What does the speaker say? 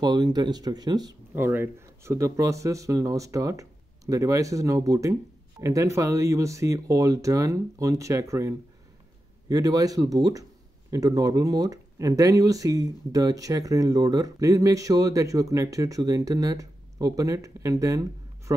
Following the instructions. Alright, so the process will now start. The device is now booting, and then finally you will see all done on Checkra1n. Your device will boot into normal mode, and then you will see the Checkra1n loader. Please make sure that you are connected to the internet. Open it, and then from